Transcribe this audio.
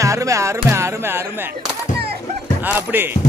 அருமை அருமை அருமை அருமை. அப்படி.